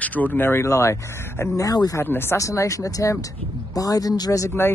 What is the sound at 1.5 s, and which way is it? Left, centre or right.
Speech, left.